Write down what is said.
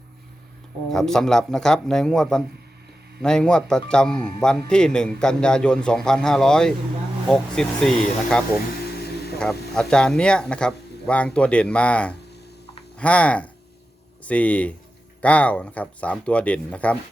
ครับสำหรับนะครับในงวดประจำวันที่ 1 กันยายน 2564 นะครับผม นะครับอาจารย์เนี้ยนะครับวางตัวเด่นมา 5 4 9 นะครับ3ตัวเด่นนะครับ